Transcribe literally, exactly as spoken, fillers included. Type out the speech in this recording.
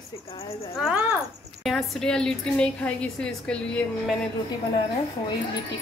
हाँ। यहाँ श्रेया लिट्टी नहीं खाएगी, इसलिए इसके लिए मैंने रोटी बना रहा है, वही लिट्टी।